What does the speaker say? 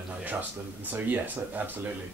And I trust them. And so yes, absolutely.